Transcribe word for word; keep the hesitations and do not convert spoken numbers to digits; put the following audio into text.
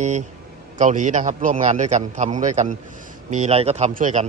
เกาหลีนะครับ ร่วมงานด้วยกันทำด้วยกัน มีอะไรก็ทำช่วยกัน